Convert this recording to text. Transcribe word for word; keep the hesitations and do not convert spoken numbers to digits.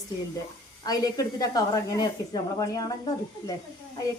സ്റ്റീലിന്റെ അതിലേക്ക് എടുത്തിട്ട് ആ കവർ അങ്ങനെ ഇറക്കി വെച്ചിട്ട് നമ്മളെ പണിയാണല്ലോ അത്, അല്ലേ? അതിലേക്ക്.